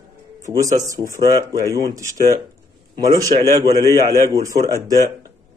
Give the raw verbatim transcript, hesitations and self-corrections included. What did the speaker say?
في جثث وفراق وعيون تشتاق، وملوش علاج ولا ليا علاج والفرقة تداق.